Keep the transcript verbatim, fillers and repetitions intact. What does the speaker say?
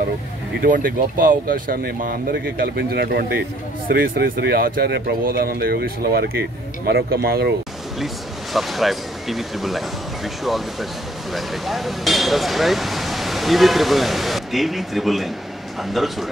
ఇటువంటి గొప్ప అవకాశాన్ని మా అందరికీ కల్పించినటువంటి శ్రీ శ్రీ శ్రీ ఆచార్య ప్రబోధానంద యోగీశ్వరుల వారికి మరొక మారు. Please subscribe T V triple nine. Wish you all the best. Subscribe T V triple nine. T V triple nine అందరూ చూడండి.